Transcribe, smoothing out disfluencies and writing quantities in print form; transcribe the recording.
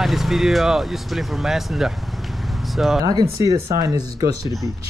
This video useful information there. So I can see the sign is goes to the beach.